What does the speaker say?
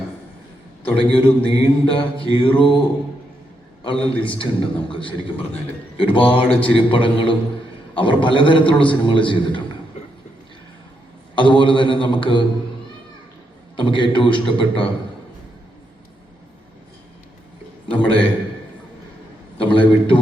തുടങ്ങിയൊരു നീണ്ട ഹീറോ ഉള്ള ലിസ്റ്റ് ഉണ്ട് നമുക്ക്. ശരിക്കും പറഞ്ഞാൽ ഒരുപാട് ചിരിപ്പടങ്ങളും അവർ പലതരത്തിലുള്ള സിനിമകൾ ചെയ്തിട്ടുണ്ട്. അതുപോലെ തന്നെ നമുക്ക് ഏറ്റവും ഇഷ്ടപ്പെട്ട നമ്മളെ വിട്ടു.